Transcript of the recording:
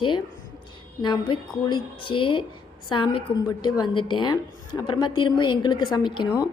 நான் போய் குளித்து சாமி கும்பிட்டு வந்துட்டேன். அப்புறமா திரும்ப எங்களுக்கு சமைக்கணும்.